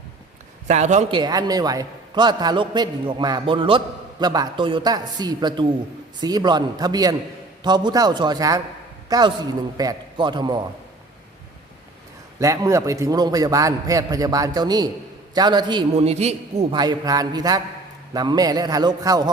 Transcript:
สาวท้องแก่อั้นไม่ไหว คลอดทารกเพศหญิงออกมาบนรถกระบะโตโยต้า4ประตู สีบรอนซ์ทะเบียนทอผู้เท่าชอช้าง 9418 กทม และเมื่อไปถึงโรงพยาบาลแพทย์พยาบาลเจ้าหน้าที่มูลนิธิกู้ภัยพรานพิทักษ์นำแม่และทารกเข้าห้อง